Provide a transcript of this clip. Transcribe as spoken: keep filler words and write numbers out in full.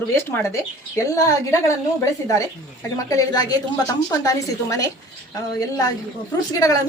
Waste ಮಾಡದೆ ಎಲ್ಲ ಗಿಡಗಳನ್ನು ಬೆಳೆಸಿದ್ದಾರೆ. ಹಾಗೆ ಮಕ್ಕಳು ಹೇಳಿದ ಹಾಗೆ ತುಂಬಾ ತಂಪಂತ ಅನಿಸಿತು ಮನೆ. ಆ, ಎಲ್ಲ ಫ್ರೂಟ್ಸ್ ಗಿಡಗಳನ್ನು.